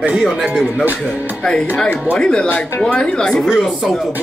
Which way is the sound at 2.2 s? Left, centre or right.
Centre.